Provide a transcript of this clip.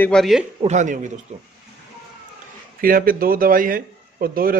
एक बार ये उठानी होगी दोस्तों। फिर यहाँ पे दो दवाई है और दो।